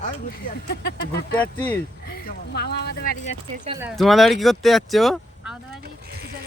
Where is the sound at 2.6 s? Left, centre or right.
Left.